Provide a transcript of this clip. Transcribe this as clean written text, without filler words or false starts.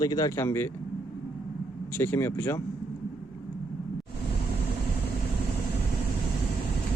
Giderken bir çekim yapacağım.